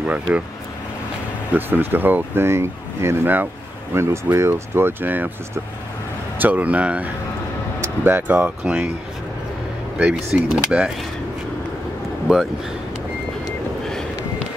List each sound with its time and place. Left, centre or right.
1.5 s speech: right
6.3 s speech: right
10.0 s speech: centre
12.3 s speech: centre